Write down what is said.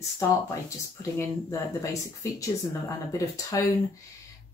Start by just putting in the basic features and a bit of tone.